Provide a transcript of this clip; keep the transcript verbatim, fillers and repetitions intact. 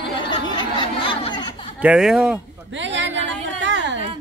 ¿Qué dijo? Ve, ya dio la portada.